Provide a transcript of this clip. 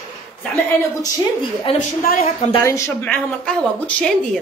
زعما أنا قلت شندير، أنا ماشي مداري هكا، مداري نشرب معاهم القهوة. قلت شندير.